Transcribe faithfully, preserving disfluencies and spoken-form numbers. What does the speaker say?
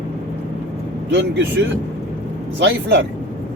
Döngüsü zayıflar.